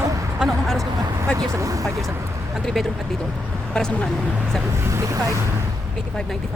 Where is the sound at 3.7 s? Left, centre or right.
Left.